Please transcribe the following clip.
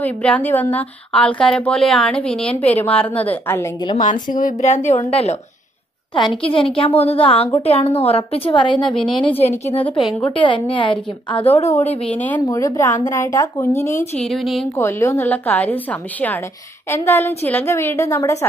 വിഭ്രാന്തി വന്ന ആൾക്കാരെ പോലെയാണ് വിനയൻ പെരുമാറുന്നത്. അല്ലെങ്കിലും മാനസിക വിഭ്രാന്തി ഉണ്ടല്ലോ. തനിക്ക് ജനിക്കാൻ പോകുന്നത് ആൺകുട്ടിയാണെന്ന് ഉറപ്പിച്ച് പറയുന്ന വിനയന് ജനിക്കുന്നത് പെൺകുട്ടി തന്നെയായിരിക്കും. അതോടുകൂടി വിനയൻ മുഴുഭ്രാന്തനായിട്ട് ആ കുഞ്ഞിനെയും ചീരുവിനെയും കൊല്ലുമെന്നുള്ള കാര്യം സംശയമാണ്. എന്തായാലും ചിലങ്ക വീണ്ടും നമ്മുടെ